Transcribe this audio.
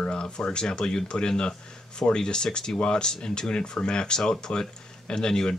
For example, you'd put in the 40 to 60 watts and tune it for max output, and then you would